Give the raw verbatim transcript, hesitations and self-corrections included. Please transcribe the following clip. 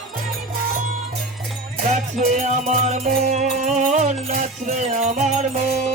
নাচরে আমার মন, নাচরে আমার মন।